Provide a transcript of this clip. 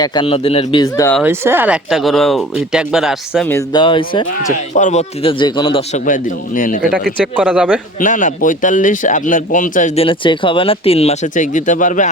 51 দিনের বীজ দেওয়া হয়েছে, আর একটা গরু হিটে একবার আসছে, মিস দেওয়া হয়েছে। পরবর্তীতে যে কোনো দর্শক ভাই নিয়ে নিতে এটা কি চেক করা যাবে? না না, 45 আপনার 50 দিনে চেক হবে না, 3 মাসে চেক দিতে পারবে।